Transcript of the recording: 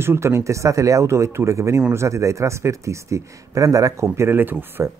Risultano intestate le autovetture che venivano usate dai trasfertisti per andare a compiere le truffe.